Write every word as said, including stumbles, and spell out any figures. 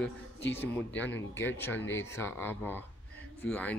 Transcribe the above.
Diese modernen Geldscheinleser aber für ein.